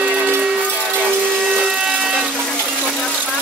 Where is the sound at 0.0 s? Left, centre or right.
Centre.